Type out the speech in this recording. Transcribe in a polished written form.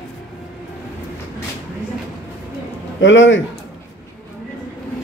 Έλα ρε.